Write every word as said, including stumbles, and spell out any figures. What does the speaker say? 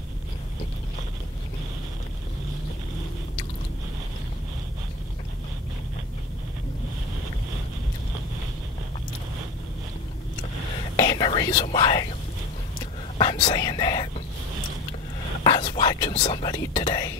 And the reason why I'm saying that, I was watching somebody today.